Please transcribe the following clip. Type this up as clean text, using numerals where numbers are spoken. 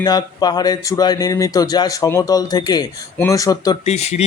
পাহাড়ের চূড়ায় নির্মিত, যা সমতল থেকে 69টি সিঁড়ি।